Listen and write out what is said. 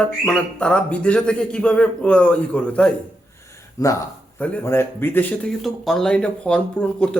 মানে তারা বিদেশে থেকে কিভাবে ই করবে তাই? না, তাহলে? মানে বিদেশে থেকে তো অনলাইনে ফর্ম পূরণ করতে।